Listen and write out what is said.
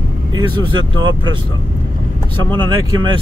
Izuzetno oprezno. Samo na nekim